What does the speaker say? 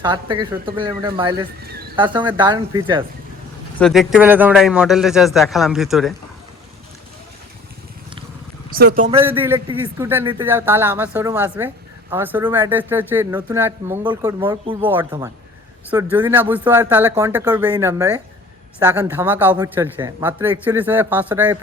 60 থেকে 70 kilometre mileage, তার সঙ্গে দারুণ ফিচার্স। তো দেখতে পেলে তোমরা এই মডেলটা জাস্ট দেখালাম ভিতরে। সো তোমরা যদি ইলেকট্রিক স্কুটার নিতে যাও, তাহলে আমার শোরুম আসবে। আমার শোরুমের অ্যাড্রেসটা হচ্ছে নতুনহাট, মঙ্গলকোট মোড়, পূর্ব বর্ধমান। সো যদি না বুঝতে পারো, তাহলে কন্ট্যাক্ট করবে এই নাম্বারে। সো এখন ধামাকা অফার চলছে, মাত্র 41,500 টাকায়।